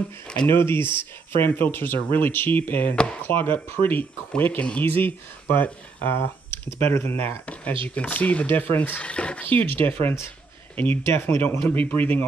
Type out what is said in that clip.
I know these Fram filters are really cheap and clog up pretty quick and easy, but it's better than that. As you can see the difference, huge difference, and you definitely don't want to be breathing.